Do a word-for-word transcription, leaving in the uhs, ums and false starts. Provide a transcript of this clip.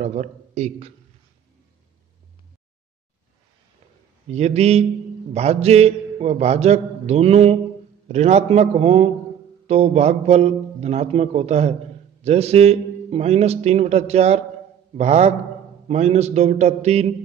बराबर एक। यदि भाज्य व भाजक दोनों ऋणात्मक हों तो भागफल धनात्मक होता है। जैसे माइनस तीन बटा चार भाग माइनस दो बटा तीन।